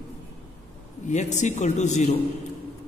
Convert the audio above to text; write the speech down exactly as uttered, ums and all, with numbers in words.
X equal to zero.